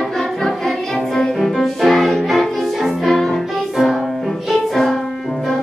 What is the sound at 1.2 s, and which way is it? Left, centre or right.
Music, centre.